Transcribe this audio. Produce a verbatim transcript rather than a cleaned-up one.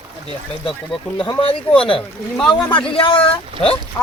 આ ભેંસ લઈ ધક્કો બક્કો ના મારી કોને? ઈમાવા માટલી લેવા. હે?